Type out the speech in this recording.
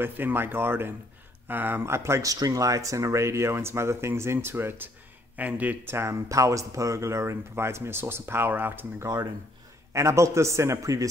In my garden. I plug string lights and a radio and some other things into it, and it powers the pergola and provides me a source of power out in the garden. And I built this in a previous